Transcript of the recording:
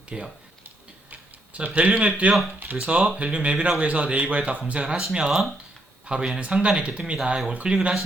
볼게요. 자, value map도요. 그래서 value map이라고 해서 네이버에다 검색을 하시면 바로 얘는 상단에 이렇게 뜹니다. 이걸 클릭을 하시.